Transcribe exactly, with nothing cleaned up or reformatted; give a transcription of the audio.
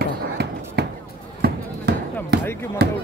Mike.